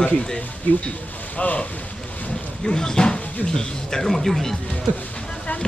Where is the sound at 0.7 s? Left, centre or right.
Left.